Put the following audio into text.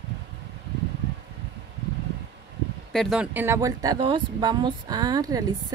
Perdón, en la vuelta 2 vamos a realizar.